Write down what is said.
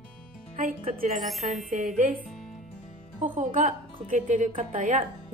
はい、こちらが完成です。頬がこけてる方や。